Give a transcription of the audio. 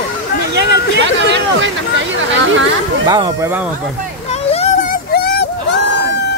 Me llega el pie. Van a ver buenas caídas allí. Vamos pues, vamos pues.